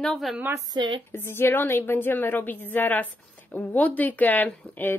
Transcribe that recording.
Nowe masy z zielonej będziemy robić zaraz łodygę.